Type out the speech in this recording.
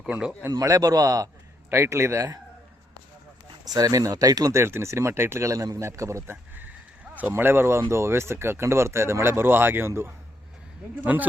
ಕೊಂಡು ಒಂದು ಮಳೆ ಬರುವ ಟೈಟ್ಲ್ ಇದೆ sir. I mean title ಅಂತ ಹೇಳ್ತೀನಿ, ಸಿನಿಮಾ ಟೈಟ್ಲ್ಗಳೇ ನಮಗೆ ಜ್ಞಾಪಕ ಬರುತ್ತೆ. ಸೊ ಮಳೆ ಬರುವ ಒಂದು ವ್ಯವಸ್ಥೆ ಕಂಡು ಬರ್ತಾ ಇದೆ. ಮಳೆ ಬರುವ ಹಾಗೆ ಒಂದು ಮುನ್ಸೂಚನೆ.